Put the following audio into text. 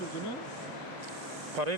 Parayı.